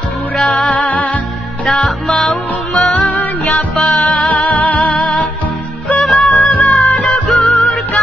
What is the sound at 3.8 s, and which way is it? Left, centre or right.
Music, centre.